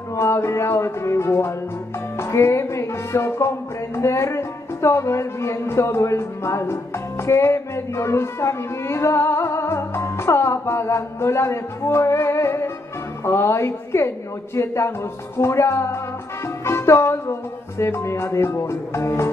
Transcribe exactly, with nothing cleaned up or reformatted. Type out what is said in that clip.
No habrá otro igual que me hizo comprender todo el bien, todo el mal, que me dio luz a mi vida, apagándola después. Ay, qué noche tan oscura, todo se me ha de volver.